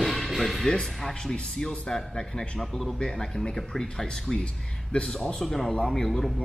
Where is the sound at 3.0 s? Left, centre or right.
Centre.